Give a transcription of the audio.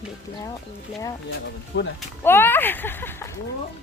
หลุดแล้วหลุดแล้ว เนี่ยเราเป็นพุ่นอ่ะ ว้า โอ้